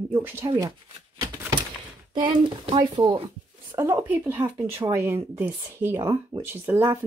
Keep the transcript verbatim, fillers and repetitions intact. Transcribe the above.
Yorkshire Terrier. Then I thought, a lot of people have been trying this here, which is the lavender.